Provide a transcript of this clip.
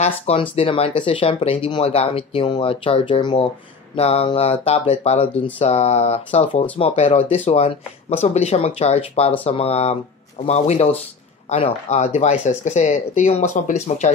Has cons din naman kasi syempre hindi mo magamit yung charger mo ng tablet para dun sa cellphones mo. Pero this one, mas mabilis siya mag-charge para sa mga Windows devices kasi ito yung mas mabilis mag-charge.